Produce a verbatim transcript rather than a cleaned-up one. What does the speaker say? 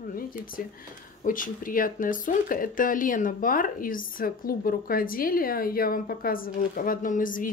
Видите, очень приятная сумка. Это Лена Бар из клуба рукоделия. Я вам показывала в одном из видео.